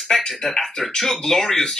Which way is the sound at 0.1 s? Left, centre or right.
Centre.